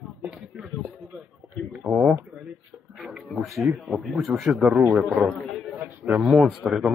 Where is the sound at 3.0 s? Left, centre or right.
Centre.